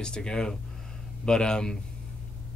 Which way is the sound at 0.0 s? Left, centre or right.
Centre.